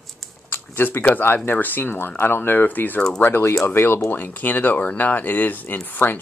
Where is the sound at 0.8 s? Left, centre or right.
Left.